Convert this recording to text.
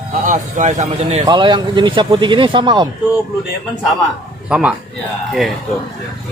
Sesuai sama jenis. Kalau yang jenisnya putih gini sama Om? Itu Blue Diamond sama. Sama? Ya. Oke, tuh.